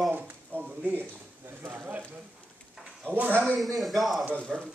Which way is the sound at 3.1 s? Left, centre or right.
Right.